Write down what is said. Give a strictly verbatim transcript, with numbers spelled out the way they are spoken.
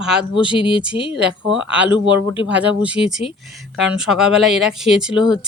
ভাত বসিয়ে দিয়েছি, দেখো আলু বরবটি ভাজা বসিয়েছি, কারণ সকালবেলা এরা খেয়েছিল হচ্ছে।